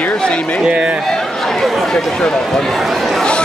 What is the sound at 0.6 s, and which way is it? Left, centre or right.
Speech, right.